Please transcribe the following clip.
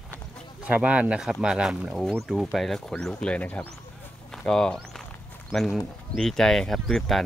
ชาวบ้านนะครับมารำโอ้ดูไปแล้วขนลุกเลยนะครับ ก็ มันดีใจครับตื้นตัน